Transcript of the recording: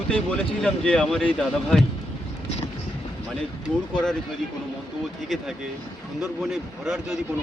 শুরুতেই বলেছিলাম যে আমার এই দাদাভাই মানে ট্যুর করার যদি কোনো মন্তব্য থেকে থাকে, সুন্দরবনে ঘোরার যদি কোনো